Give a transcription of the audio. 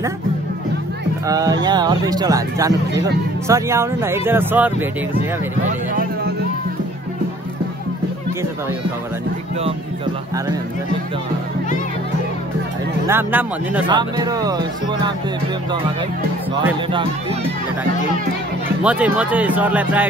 यहाँ अर्को स्टल हामी जानु खोजेको। सर यहाँ आउनु न, एकजना सर भेटेको छु यहाँ फेरि मैले। के छ तपाईँको खबर अनि? एकदम ठिक छ ल, आरामै हुन्छ? एकदम आराम। होइन, नाम भनिदिनु न सर। मेरो शुभ नाम चाहिँ प्रेम चौलागाई, घर लेटाङ। लेटाङ। म चाहिँ सरलाई प्रायः।